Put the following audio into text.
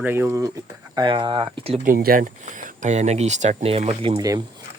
Na yung itlog din dyan. Kaya nag start na yan maglimlim.